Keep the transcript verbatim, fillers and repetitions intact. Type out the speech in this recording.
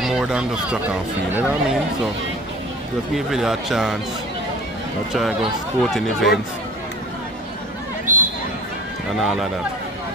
More than just track and field, you know what I mean? So just give it a chance. I try to go sporting events and all of that.